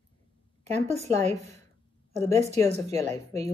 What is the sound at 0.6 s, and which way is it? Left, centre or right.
A woman's voice, right.